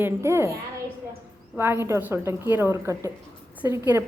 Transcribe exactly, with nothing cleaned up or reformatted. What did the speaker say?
வாங்கிட்டு வர சொல்லிட்டேன். கீரை ஒரு கட்டு சிறுகீரை.